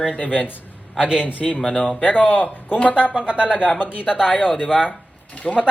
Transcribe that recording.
Events against him, ano. Pero kung matapang ka talaga, magkita tayo, di ba? Kung matapang